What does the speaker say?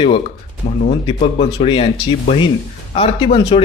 सेवक म्हणून दीपक बनसोडे यांची बहीण आरती बनसोडे.